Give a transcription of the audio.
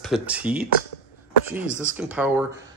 Petite. Jeez, this can power